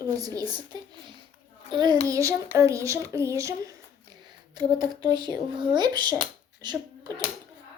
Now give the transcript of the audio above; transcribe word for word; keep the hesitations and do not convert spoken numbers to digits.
Розрізати. Ріжем, ріжем, ріжем. Треба так трохи вглибше, щоб потім.